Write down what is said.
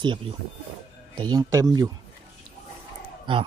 สียบอยู่ แต่ยังเต็มอยู่